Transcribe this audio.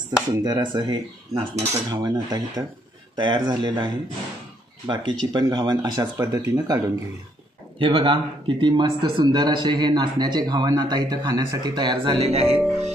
मस्त सुंदर असं हे नाचण्याचं घावण आता इथं तयार झालेलं आहे. बाकीची पण घावण अशाच पद्धतीनं काढून घेऊया. हे बघा किती मस्त सुंदर असे हे नाचण्याचे घावण आता इथं खाण्यासाठी तयार झालेले आहेत.